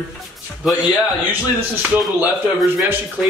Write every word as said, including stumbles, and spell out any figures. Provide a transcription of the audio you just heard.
But yeah, usually this is filled with leftovers. We actually cleaned